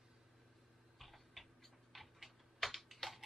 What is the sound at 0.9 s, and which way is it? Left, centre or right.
Tick-tock, centre.